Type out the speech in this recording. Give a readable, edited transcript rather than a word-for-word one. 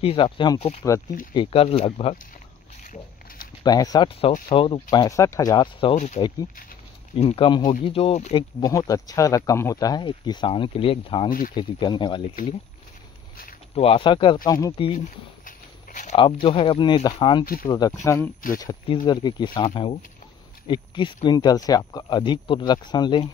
हिसाब से हमको प्रति एकड़ लगभग 65,100 रुपये की इनकम होगी, जो एक बहुत अच्छा रकम होता है एक किसान के लिए, एक धान की खेती करने वाले के लिए। तो आशा करता हूँ कि अब जो है अपने धान की प्रोडक्शन जो छत्तीसगढ़ के किसान हैं वो 21 क्विंटल से आपका अधिक प्रोडक्शन लें।